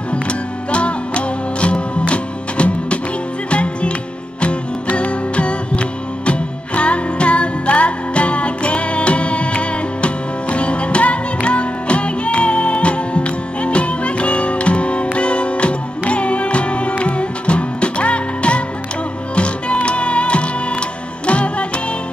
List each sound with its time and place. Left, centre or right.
0.7 s music: left